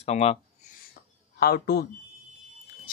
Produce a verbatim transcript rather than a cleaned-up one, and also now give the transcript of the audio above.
सिखाऊंगा how to.